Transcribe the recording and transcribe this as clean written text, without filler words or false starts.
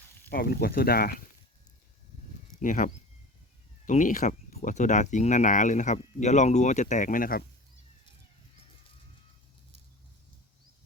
ก็เป็นขวดโซดา นี่ครับ ตรงนี้ครับขวดโซดาสิงห์หนาๆเลยนะครับ เดี๋ยวลองดูว่าจะแตกไหมนะครับ